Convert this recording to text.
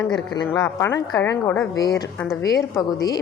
இருக்குது இல்லைங்களா, பனங்கிழங்கோட வேர், அந்த வேர் பகுதி.